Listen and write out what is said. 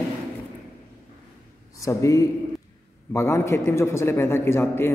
सभी बागान खेती में जो फसलें पैदा की जाती हैं।